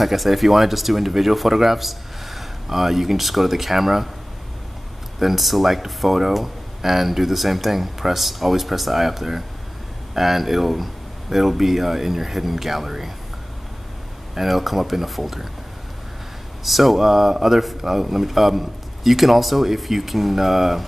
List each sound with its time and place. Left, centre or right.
0.0 s speech: centre
5.2 s speech: centre
14.3 s speech: centre
16.6 s speech: centre